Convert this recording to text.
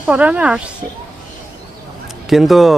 পরে আমি আসছি। কিন্তু।